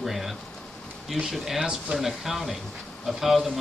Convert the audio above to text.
Grant, you should ask for an accounting of how the